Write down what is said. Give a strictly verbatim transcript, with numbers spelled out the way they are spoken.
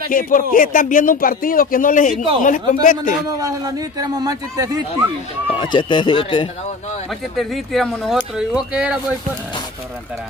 ¿Qué, ¿Por qué están viendo un partido que no les, Chico, no les compete? Nosotros éramos Barcelonista, éramos Manchester City. Manchester City. Manchester City éramos nosotros. ¿Y vos qué eras, vos?